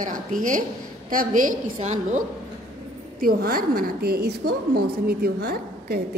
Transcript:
आती है तब वे किसान लोग त्योहार मनाते हैं। इसको मौसमी त्योहार कहते।